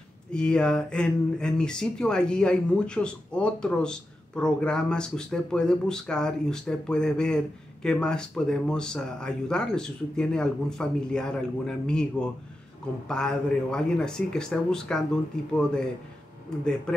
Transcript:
Y en mi sitio allí hay muchos otros programas que usted puede buscar y usted puede ver qué más podemos ayudarle. Si usted tiene algún familiar, algún amigo, compadre o alguien así que esté buscando un tipo de